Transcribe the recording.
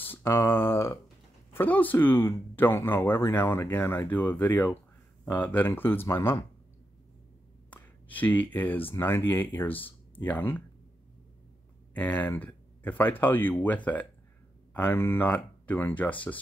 For those who don't know, every now and again I do a video that includes my mom. She is 98 years young, and if I tell you with it, I'm not doing justice.